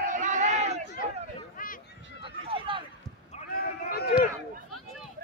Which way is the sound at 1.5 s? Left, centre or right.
Left.